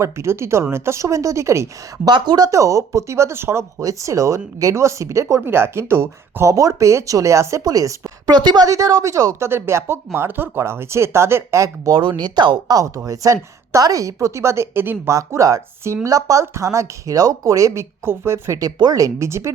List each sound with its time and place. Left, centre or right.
0.0 s speech: right
2.0 s speech: right
2.5 s speech: right
8.3 s speech: right
8.6 s speech: right
11.9 s speech: right
13.1 s speech: right
15.1 s speech: right
18.0 s speech: right
18.6 s speech: right